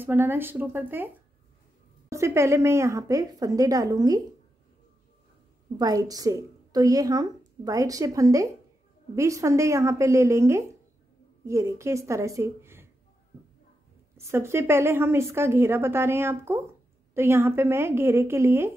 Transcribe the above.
बनाना शुरू करते हैं। सबसे पहले मैं यहाँ पे फंदे डालूंगी वाइट से। तो ये हम वाइट से फंदे 20 फंदे यहाँ पे ले लेंगे। ये देखिए इस तरह से। सबसे पहले हम इसका घेरा बता रहे हैं आपको। तो यहाँ पे मैं घेरे के लिए